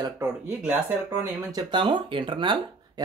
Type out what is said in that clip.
Electrode. ఈ glass electrode ఏమని చెప్తాము? ఇంటర్నల్.